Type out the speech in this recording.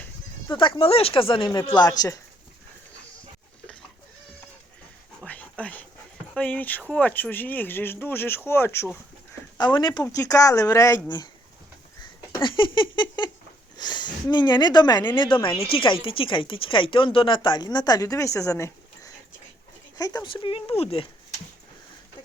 То так малишка за ними плаче. Ой, ой, ой, ж хочу ж їх же ж, дуже ж хочу. А вони повтікали вредні. Ні, ні, не до мене, не до мене. Тікайте, тікайте, тікайте. Он до Наталі. Наталю, дивися за ним. Хай там собі він буде.